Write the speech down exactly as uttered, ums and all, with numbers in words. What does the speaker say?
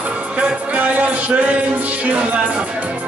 Какая женщина!